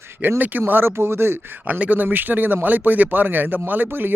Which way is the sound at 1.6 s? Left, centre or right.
Right.